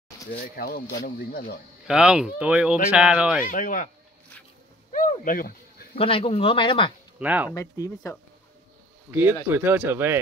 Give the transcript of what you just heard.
Để khéo ông Tuấn ông dính vào rồi. Không, tôi ôm xa thôi. Đây mà. Đây mà. Con này cũng ngứa mày đó mà. Nào. Con bé tí mới sợ. Ký ức tuổi thơ trở về.